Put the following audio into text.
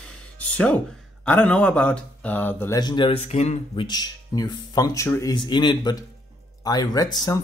So, I don't know about the legendary skin, which new functure is in it, but I read some.